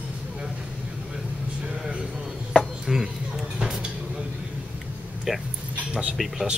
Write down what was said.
Yeah, that's a B plus.